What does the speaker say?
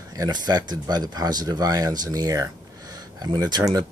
and affected by the positive ions in the air. I'm going to turn the